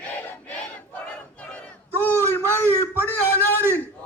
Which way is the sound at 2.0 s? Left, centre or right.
Left.